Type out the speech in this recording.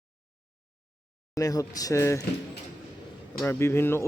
এখানে হচ্ছে আপনার বিভিন্ন।